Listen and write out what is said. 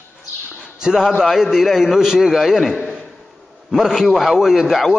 Sida hadda aayadda Ilaahay noo sheegaayane, markii waxaa weeye dacwo.